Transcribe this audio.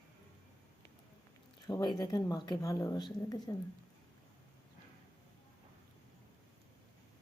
সবাই দেখেন মাকে ভালোবাসে, দেখেছেন?